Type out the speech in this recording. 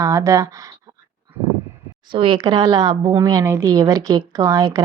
So ఎకరాల భూమి అనేది ఎవరికి ఎక్కువ.